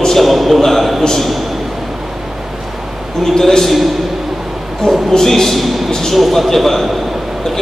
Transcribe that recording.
Possiamo abbonare così, con interessi corposissimi che si sono fatti avanti, perché